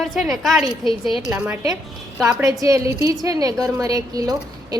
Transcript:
છે ને કાળી થઈ જાય એટલા માટે. તો આપણે જે લીધી છે ને ગરમર 1 કિલો.